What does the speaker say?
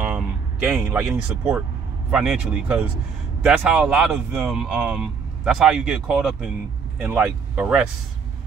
gain, like any support financially, because that's how a lot of them, that's how you get caught up in like arrests.